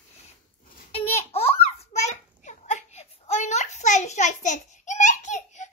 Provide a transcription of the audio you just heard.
And it always like, oh, not Fluttershy says, you make it.